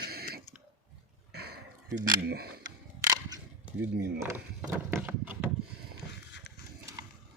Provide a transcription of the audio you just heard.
Відмінно. Відмінно.